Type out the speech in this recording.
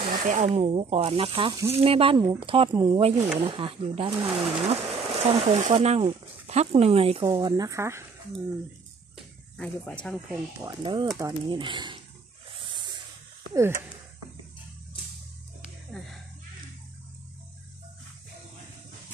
เดี๋ยวไปเอาหมูก่อนนะคะ แม่บ้านหมูทอดหมูไว้อยู่นะคะ อยู่ด้านในเนาะช่างพงก็นั่งพักเหนื่อยก่อนนะคะ อยู่กับช่างพงก่อนเด้อตอนนี้นะ